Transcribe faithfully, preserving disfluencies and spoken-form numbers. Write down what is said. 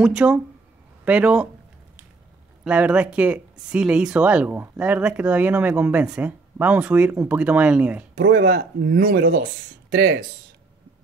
Mucho, pero la verdad es que sí le hizo algo. La verdad es que todavía no me convence. Vamos a subir un poquito más el nivel. Prueba número dos. tres,